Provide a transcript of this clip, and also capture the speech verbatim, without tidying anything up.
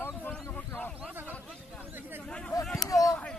いいよ。